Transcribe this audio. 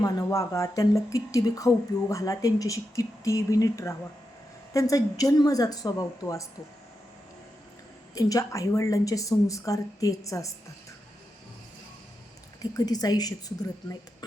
वागा, त्यांना किती बी खाऊ पिऊ घाला, त्यांच्याशी किती बी नीट राहावा, त्यांचा जन्मजात स्वभाव तो असतो. त्यांच्या आईवडिलांचे संस्कार तेच असतात. ते कधीच आयुष्यात सुधरत नाहीत.